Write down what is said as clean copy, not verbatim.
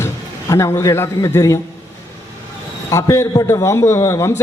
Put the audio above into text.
அண்ணா உங்களுக்கு எல்லாத்துக்குமே தெரியும். அப்பேற்பட்ட வம்ச.